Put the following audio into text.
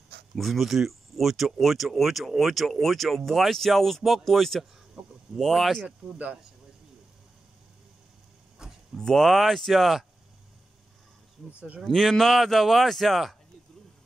Смотри, очо, очо, очо, очо, очо, Вася, успокойся. Вася. Оттуда. Вася. Не сожрал? Не надо, Вася.